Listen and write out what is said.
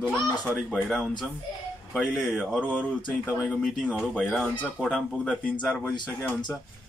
आन्दोलनमा सरिक भइरहेको हुन्छौँ, कहिले अरू अरू चाहिँ तपाईँको मिटिङहरू भइरहेको हुन्छ। कोठामा पुग्दा 3-4 बजिसकेको हुन्छ।